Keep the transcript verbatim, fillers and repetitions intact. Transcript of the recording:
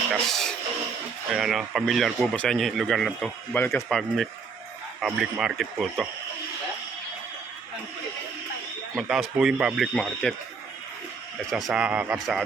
Balagtas. Ayan o, familiar po ba sa inyo yung lugar na to? Balagtas Public, Public Market po to. Mataas po yung public market kaysa sa karsada.